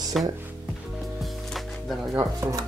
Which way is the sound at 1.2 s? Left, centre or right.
Centre.